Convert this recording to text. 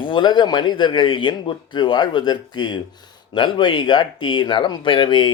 இவ்வுலக மனிதர்கள் இன்புற்று வாழ்வதற்கு நல்வழி காட்டி நலம் பெறவே.